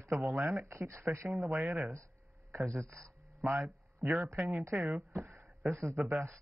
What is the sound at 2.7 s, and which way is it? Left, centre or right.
Speech, right.